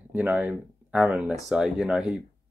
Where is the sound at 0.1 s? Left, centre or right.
Right.